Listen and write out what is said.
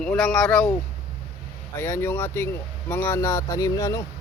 Unang araw, ayan yung ating mga natanim na, no.